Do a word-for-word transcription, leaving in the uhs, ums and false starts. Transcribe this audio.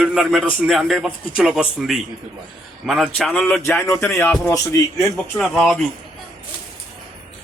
ఏడున్నర మీటర్ వస్తుంది. Hundred percent కుచ్చులోకి వస్తుంది. మన ఛానల్లో జాయిన్ అవుతేనే ఈ ఆఫర్ వస్తుంది, లేని పక్షంలో రాదు.